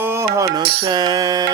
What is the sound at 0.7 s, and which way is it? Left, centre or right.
Mantra, centre.